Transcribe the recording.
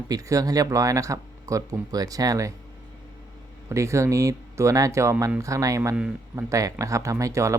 ปิดเครื่องให้เรียบร้อยนะครับ กดปุ่มเปิดแช่เลย พอดีเครื่องนี้ตัวหน้าจอมันข้างในมันแตกนะครับทำให้จอระ